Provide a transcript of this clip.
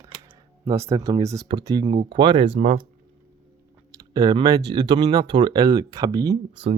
Następną jest ze Sportingu Quaresma. Dominator El Kabi.